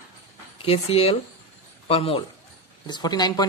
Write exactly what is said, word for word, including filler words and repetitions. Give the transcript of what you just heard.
K C L per mole. It is forty-nine point.